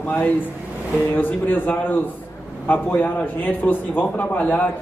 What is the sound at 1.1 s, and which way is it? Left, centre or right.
A man's voice, left.